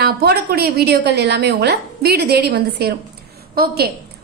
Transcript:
நான் போடக்கூடிய வீடியோக்கள் எல்லாமே உங்களை வீடு தேடி வந்து சேரும். ஓகே.